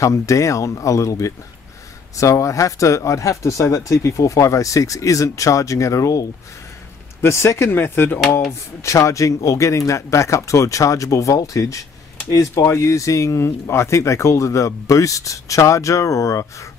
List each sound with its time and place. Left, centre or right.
0.0 s speech: left
8.5 s speech: left